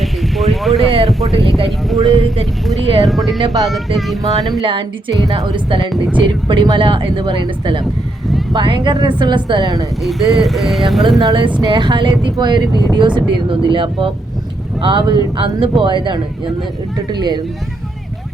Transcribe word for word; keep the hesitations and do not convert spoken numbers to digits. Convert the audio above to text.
കോഴിക്കോട് എയർപോർട്ടില്ലേ, കരിപ്പൂര് കരിപ്പൂര് എയർപോർട്ടിന്റെ ഭാഗത്ത് വിമാനം ലാൻഡ് ചെയ്യുന്ന ഒരു സ്ഥലമുണ്ട്, ചെരുപ്പടിമല എന്ന് പറയുന്ന സ്ഥലം. ഭയങ്കര രസമുള്ള സ്ഥലമാണ് ഇത്. ഞങ്ങൾ ഇന്നാൾ സ്നേഹാലയത്തിൽ പോയൊരു വീഡിയോസ് ഇട്ടിരുന്നു ഇതിൽ. അപ്പോൾ ആ വീ അന്ന് പോയതാണ്, അന്ന് ഇട്ടിട്ടില്ലായിരുന്നു.